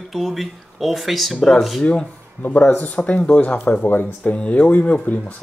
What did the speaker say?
YouTube ou Facebook. No Brasil só tem dois Rafael Vogarins, tem eu e meu primo só.